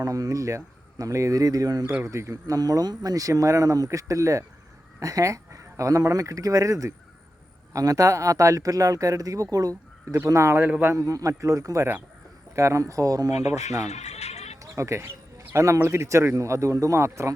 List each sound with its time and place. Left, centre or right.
0.0 s speech: right
2.0 s a man's voice: right
10.2 s a man's voice: right
10.6 s a man's voice: right
10.9 s a man's voice: right
14.6 s a man's voice: right